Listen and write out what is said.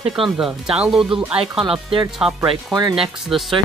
Click on the download little icon up there, top right corner next to the search.